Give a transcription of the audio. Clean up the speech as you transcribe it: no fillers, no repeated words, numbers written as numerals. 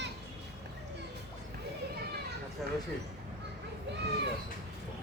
আচ্ছা রশিদ, ঠিক আছে।